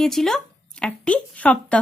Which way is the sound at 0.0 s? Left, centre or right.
Centre.